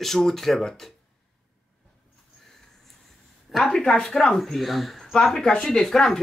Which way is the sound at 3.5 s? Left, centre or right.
Centre.